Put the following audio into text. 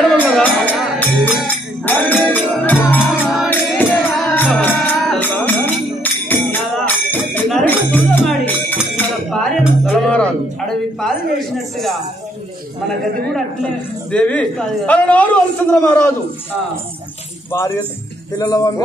కదా. నరుడు దూరమాడి మన భార్యను అడవి పాలు చేసినట్టుగా మన గతి కూడా అట్లే. దేవి అలనాడు హరిశ్చంద్ర మహారాజు భార్య పిల్లల.